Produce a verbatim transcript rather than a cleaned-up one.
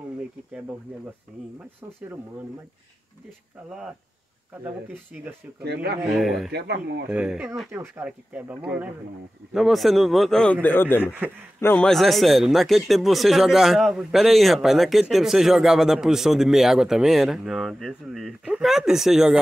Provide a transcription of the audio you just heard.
Meio que quebra uns negocinhos, mas são ser humanos, mas deixa pra lá. Cada um que siga seu caminho, né? Quebra a mão, quebra a mão. É. Não tem uns caras que quebram a mão, né, velho? Não, você não... Ô, ô, Dema. Não, mas é sério, naquele tempo você jogava... Pera aí, rapaz, naquele tempo você jogava na posição de meia água também, era? Não, Deus o livre. O cara disse você jogava.